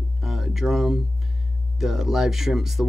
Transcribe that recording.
drum, the live shrimps, the